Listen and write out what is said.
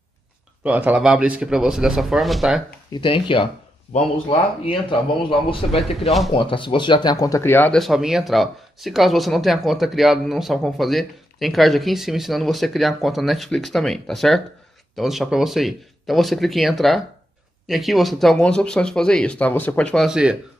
Pronto, ela vai abrir isso aqui pra você dessa forma, tá? E tem aqui, ó. Vamos lá e entrar. Vamos lá, você vai ter que criar uma conta. Se você já tem a conta criada, é só vir entrar, ó. Se caso você não tem a conta criada, não sabe como fazer, tem card aqui em cima ensinando você a criar a conta Netflix também, tá certo? Então vou deixar pra você aí. Então você clica em entrar. E aqui você tem algumas opções de fazer isso, tá? Você pode fazer